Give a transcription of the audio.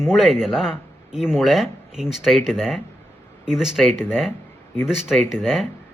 ಮೂಳೆ ಇದೆಯಲ್ಲ, ಈ ಮೂಳೆ ಹಿಂಗೆ ಸ್ಟ್ರೈಟ್ ಇದೆ, ಇದು ಸ್ಟ್ರೈಟ್ ಇದೆ, ಇದು ಸ್ಟ್ರೈಟ್ ಇದೆ.